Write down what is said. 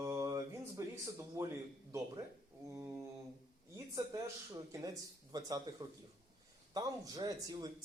Він зберігся доволі добре, і це теж кінець 20-х років. Там вже цілий.